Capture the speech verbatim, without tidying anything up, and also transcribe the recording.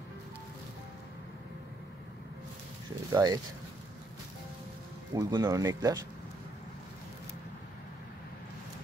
Şöyle gayet uygun örnekler.